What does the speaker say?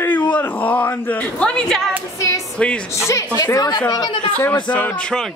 What Honda? Love you, Dad. Please. Shit, say what's up. Say what's up. I'm so drunk.